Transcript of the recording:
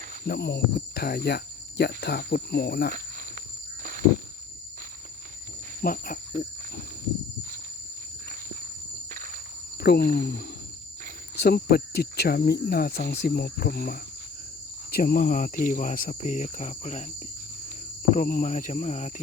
Namo buddhāya. Yathā buddhamona. Ma a u. Brahma sampacicchāmi nāsaṃsimo brahmā ca mahādevā sabbe yakkhā palāyanti. Brahmā ca mahādevā.